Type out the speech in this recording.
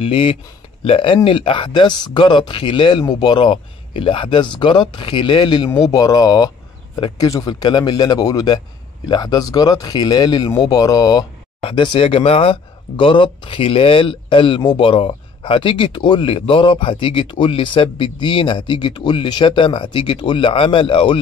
ليه؟ لأن الأحداث جرت خلال مباراة، الأحداث جرت خلال المباراة. ركزوا في الكلام اللي أنا بقوله ده، الأحداث جرت خلال المباراة. الأحداث يا جماعة جرت خلال المباراة. هتيجي تقول لي ضرب، هتيجي تقول لي سب الدين، هتيجي تقول لي شتم، هتيجي تقول لي عمل، أقول.